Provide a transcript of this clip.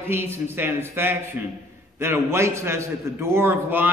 Peace, and satisfaction that awaits us at the door of life.